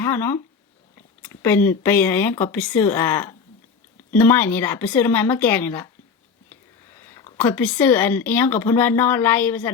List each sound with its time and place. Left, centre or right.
0.0 s speech: centre
6.5 s whispering: centre
7.3 s speech: centre